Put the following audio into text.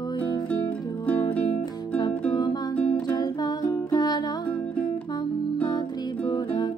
Figlioli, babbo mangia il baccalà, mamma tribola.